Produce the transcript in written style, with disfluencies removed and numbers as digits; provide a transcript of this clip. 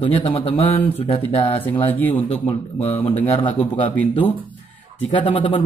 Tentunya teman-teman sudah tidak asing lagi untuk mendengar lagu Buka Pintu. Jika teman-teman